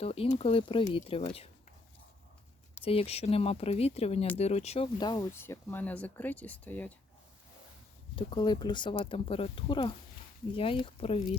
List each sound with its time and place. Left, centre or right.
0.0 s speech: left
2.8 s speech: left; by 6.9 s centre
8.1 s speech: centre